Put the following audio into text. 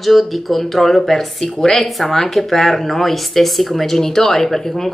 Di controllo per sicurezza, ma anche per noi stessi come genitori, perché comunque